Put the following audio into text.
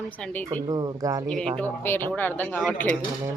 అండి ఇది. ఫుల్ గాలి వాన. పేర్లు కూడా అర్థం కావట్లేదు. మేము.